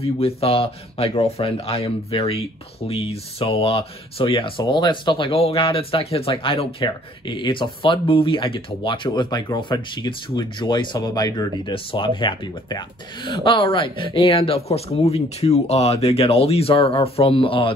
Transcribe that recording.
With my girlfriend. I am very pleased. So yeah, so all that stuff like, oh God, it's not kids. Like, I don't care. It's a fun movie. I get to watch it with my girlfriend. She gets to enjoy some of my nerdiness, so I'm happy with that. All right, and of course, moving to again, all these are from